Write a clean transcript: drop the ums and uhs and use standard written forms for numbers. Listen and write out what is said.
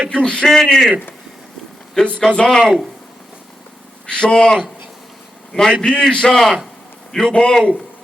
Батьківщині. Ти сказав, що найбільша любов.